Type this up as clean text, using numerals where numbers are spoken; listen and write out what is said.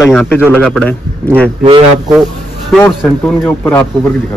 यहाँ पे जो लगा पड़ा है ये आपको प्योर सेंटून के ऊपर आपको वर्क दिखा।